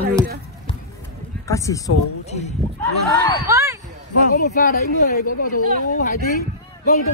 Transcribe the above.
Các chỉ số thì vâng, có một pha đẩy người của cầu thủ Hải Tí. Vâng.